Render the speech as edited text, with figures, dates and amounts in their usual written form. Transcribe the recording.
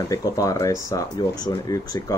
Kotareissa juoksuin 1,